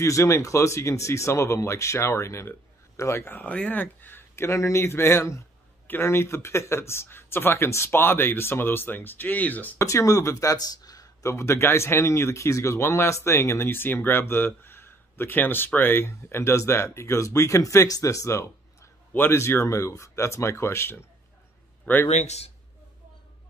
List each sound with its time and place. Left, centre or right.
0.0 s speech: left
3.4 s speech: left
9.8 s speech: left
11.2 s speech: left
21.9 s a man's voice: left